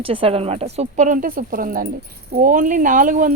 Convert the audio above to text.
చేశాడనమాట. సూపర్ అంటే సూపర్ ఉందండి. ఓన్లీ 400.